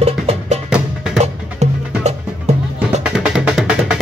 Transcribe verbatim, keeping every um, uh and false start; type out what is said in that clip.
(no speech)